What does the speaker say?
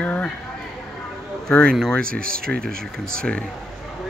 Here, very noisy street, as you can see.